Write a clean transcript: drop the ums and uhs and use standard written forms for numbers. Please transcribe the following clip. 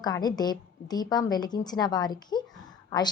కానీ దీపం వెలిగించిన వారికి.